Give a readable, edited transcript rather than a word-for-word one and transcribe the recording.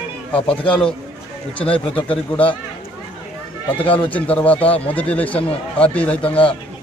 ఆ పథకాలు వచ్చినాయి ప్రతి ఒక్కరికి కూడా. పథకాలు వచ్చిన తర్వాత మొదటి ఎలక్షన్ పార్టీ రహితంగా.